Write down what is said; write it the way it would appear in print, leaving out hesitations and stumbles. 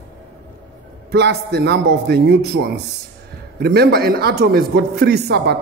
plus the number of the neutrons. Remember, an atom has got three